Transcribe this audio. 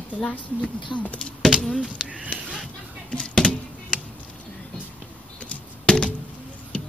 The last one didn't count. One.